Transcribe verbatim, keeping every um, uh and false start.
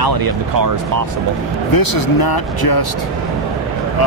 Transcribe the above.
Of the car as possible. This is not just